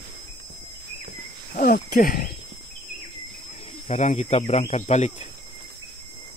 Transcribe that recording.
Okey. Sekarang kita berangkat balik.